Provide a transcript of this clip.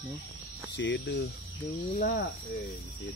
No? Sede. Dula. Eh, sede.